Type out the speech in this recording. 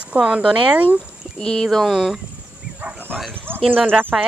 Con don Edwin y don Rafael.